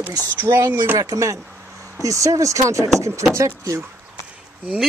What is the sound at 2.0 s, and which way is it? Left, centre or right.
Speech, right.